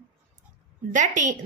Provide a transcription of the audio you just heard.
That